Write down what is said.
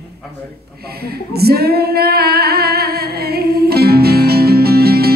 I'm ready. I'm following. Tonight.